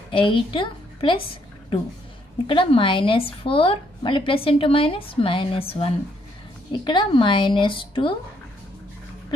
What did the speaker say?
8 + 2, ఇక్కడ -4, మళ్ళీ plus into minus -1, ఇక్కడ -2.